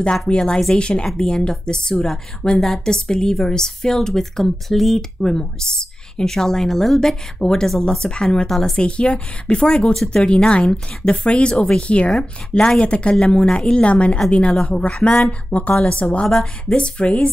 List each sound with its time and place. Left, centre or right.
0.3 s a woman's voice: centre
10.6 s a woman's voice: centre
11.1 s speech: left
12.1 s a woman's voice: centre
12.8 s speech: left
16.3 s a woman's voice: centre
16.7 s speech: left